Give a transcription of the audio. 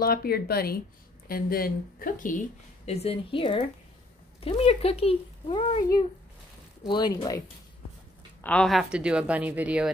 Lop-eared bunny. And then Cookie is in here. Come here, Cookie. Where are you? Well, anyway, I'll have to do a bunny video.